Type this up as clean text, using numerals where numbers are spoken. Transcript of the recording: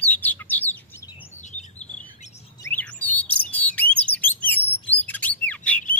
(no speech)